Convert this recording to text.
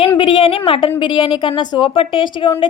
Chicken biryani mutton biryani కన్నా super టేస్ట్గా ఉండే.